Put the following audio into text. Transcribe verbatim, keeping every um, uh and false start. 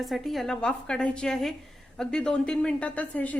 साठी याला वाफ काढायची आहे. अगदी दोन तीन मिनिटातच हे.